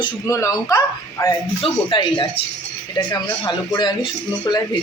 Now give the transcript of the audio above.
শুকনো লঙ্কা আর দুটো গোটা এলাচ। এটাকে আমরা ভালো করে আগে শুকনো খোলায় ভেজে।